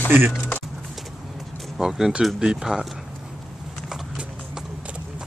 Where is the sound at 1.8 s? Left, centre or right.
Centre.